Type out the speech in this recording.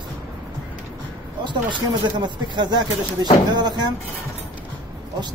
או שאתם מושכים את זה מספיק חזק כדי שזה ישתחרר לכם, או.